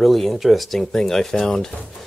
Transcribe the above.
Really interesting thing I found.